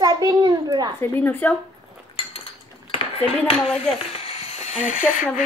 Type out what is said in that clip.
Сабинин брат. Сабина все? Сабина молодец. Она честно.